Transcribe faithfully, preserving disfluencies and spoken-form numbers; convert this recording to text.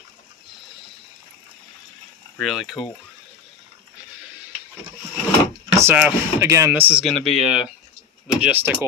Really cool. So again, this is gonna be a logistical.